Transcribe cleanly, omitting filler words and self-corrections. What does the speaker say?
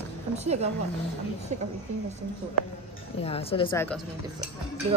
I'm sick of eating the same food. Yeah, so that's why I got something different.